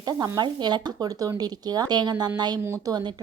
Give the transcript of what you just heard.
നമ്മൾ ഇളക്കി കൊടുത്തുകൊണ്ടിരിക്കുക. തേങ്ങ നന്നായി മൂത്ത് വന്നിട്ടുണ്ട്.